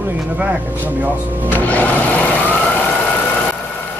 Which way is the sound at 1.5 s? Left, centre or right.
Left.